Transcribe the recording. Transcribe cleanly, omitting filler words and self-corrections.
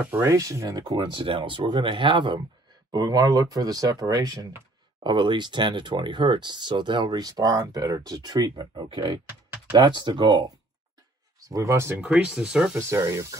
Separation in the coincidentals. We're going to have them, but we want to look for the separation of at least 10 to 20 hertz so they'll respond better to treatment, okay? That's the goal. We must increase the surface area of